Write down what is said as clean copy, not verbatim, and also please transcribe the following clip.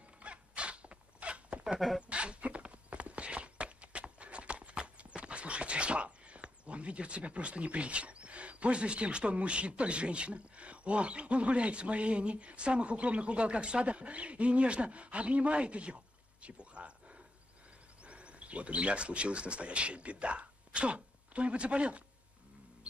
Послушай, Джеки, что? Он ведет себя просто неприлично. Пользуясь тем, что он мужчина, то есть женщина, он гуляет с моей Энни в самых укромных уголках сада и нежно обнимает ее. Чепуха. Вот у меня случилась настоящая беда. Что, кто-нибудь заболел?